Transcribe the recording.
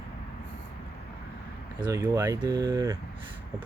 그래서 요 아이들.